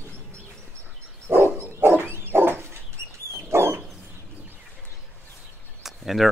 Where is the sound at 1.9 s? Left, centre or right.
Right.